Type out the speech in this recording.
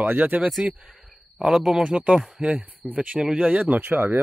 Ladia tie veci, alebo možno to je väčšine ľudia jedno, čo ja viem.